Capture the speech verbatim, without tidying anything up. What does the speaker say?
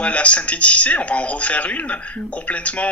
La synthétiser, on va en refaire une Mm. complètement.